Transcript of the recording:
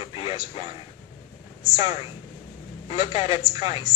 PS1. Sorry. Look at its price.